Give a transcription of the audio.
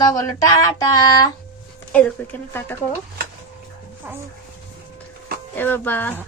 বলো টাটা। এই দেখো এখানে টাটা করো। এ বাবা।